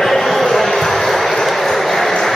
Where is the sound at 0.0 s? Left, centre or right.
Centre.